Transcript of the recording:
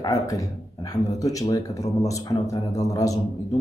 Акиль, альхамдулиллах, тот человек, которому Аллах سبحانه وتعالى дал разум и